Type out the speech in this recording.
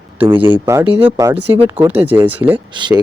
তুমি যেই পার্টিতে পার্টিসিপেট করতে চেয়েছিলে।